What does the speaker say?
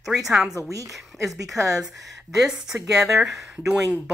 3 times a week is because this together, doing